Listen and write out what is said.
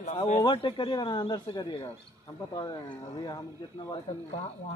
आप ओवरटेक करिएगा ना, अंदर से करिएगा। हम बता रहे हैं अभी हम जितना बार।